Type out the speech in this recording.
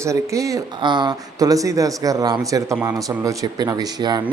సరికి తులసీదాస్ గారు రామచరిత మానసంలో చెప్పిన విషయాన్ని.